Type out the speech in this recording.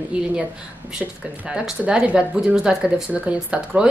Или нет? Напишите в комментариях. Так что да, ребят, будем ждать, когда все наконец-то откроется.